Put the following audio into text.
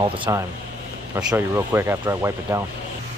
All the time. I'll show you real quick after I wipe it down.